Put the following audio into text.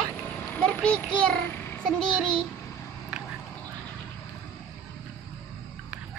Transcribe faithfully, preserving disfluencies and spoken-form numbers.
Berpikir sendiri.